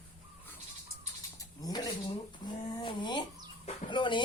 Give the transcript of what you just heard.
หนีกันเลยพวกมึง หนี ฮัลโหล หนี